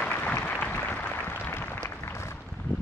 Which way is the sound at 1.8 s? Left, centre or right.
Left.